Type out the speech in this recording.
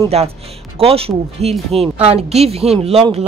That God should heal him and give him long.